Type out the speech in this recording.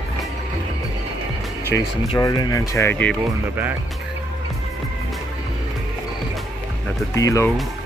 Jason Jordan and Chad Gable in the back. Got the D-Lo.